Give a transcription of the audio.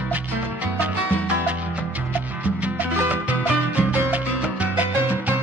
(no speech)